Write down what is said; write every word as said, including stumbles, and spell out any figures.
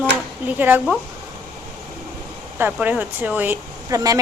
লিখে রাখবো। তারপরে হচ্ছে ওই ম্যামের।